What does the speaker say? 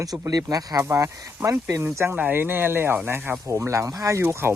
ซุปเปอร์ลิฟนะครับว่ามันเป็นจังไดแน่แล้วนะครับผมหลังพายุเขา